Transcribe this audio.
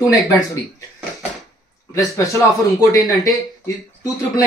Two neck bands free. Plus special offer ఇంకోటి ఏంటంటే 2999.